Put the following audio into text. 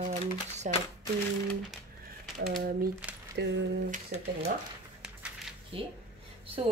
1 meter setengah. Okay. So